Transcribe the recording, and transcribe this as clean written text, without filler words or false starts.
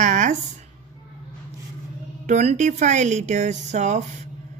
Has 25 liters of